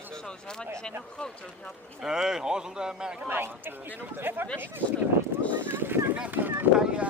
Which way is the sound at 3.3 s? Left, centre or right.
Right.